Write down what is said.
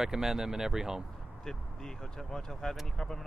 Recommend them in every home. Did the motel have any carbon